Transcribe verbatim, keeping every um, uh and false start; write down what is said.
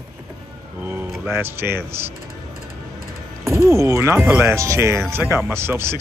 Ooh, last chance. Ooh, not the last chance. I got myself six.